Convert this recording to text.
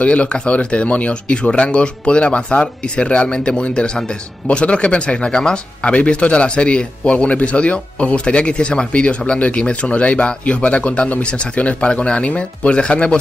De los cazadores de demonios y sus rangos pueden avanzar y ser realmente muy interesantes. ¿Vosotros qué pensáis, Nakamas? ¿Habéis visto ya la serie o algún episodio? ¿Os gustaría que hiciese más vídeos hablando de Kimetsu no Yaiba y os vaya contando mis sensaciones para con el anime? Pues dejadme vuestro